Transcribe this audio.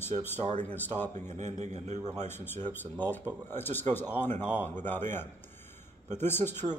Starting and stopping and ending and new relationships and multiple, it just goes on and on without end. But this is truly